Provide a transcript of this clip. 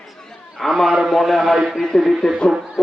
আমার মনে হয় পৃথিবীতে খুব।